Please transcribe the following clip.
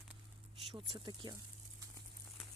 Що це таке?